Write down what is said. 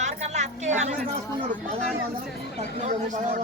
రాసుకున్నాడు 1600.